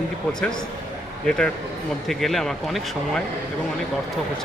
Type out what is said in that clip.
Process, যেটার মধ্যে গেলে আমাকে অনেক সময় এবং অনেক অর্থ।